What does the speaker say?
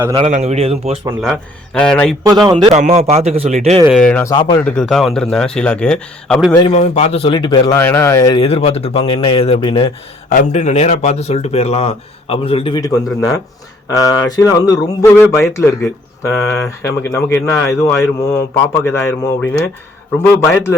அதனால் நாங்கள் வீடியோ எதுவும் போஸ்ட் பண்ணல. நான் இப்போ தான் வந்து அம்மாவை பார்த்துக்க சொல்லிட்டு நான் சாப்பாடு எடுக்கிறதுக்காக வந்திருந்தேன் ஷீலாக்கு. அப்படி மேரிமாவையும் பார்த்து சொல்லிட்டு போயிடலாம், ஏன்னா எதிர்பார்த்துட்டு இருப்பாங்க என்ன ஏது அப்படின்ட்டு நான் நேராக பார்த்து சொல்லிட்டு போயிடலாம் அப்படின்னு சொல்லிட்டு வீட்டுக்கு வந்திருந்தேன். ஷீலா வந்து ரொம்பவே பயத்தில் இருக்குது. நமக்கு என்ன எதுவும் ஆயிருமோ, பாப்பாவுக்கு எதாவது ஆயிருமோ அப்படின்னு ரொம்ப பயத்தில்.